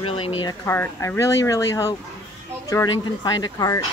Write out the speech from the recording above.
Really need a cart. I really, really hope Jordan can find a cart.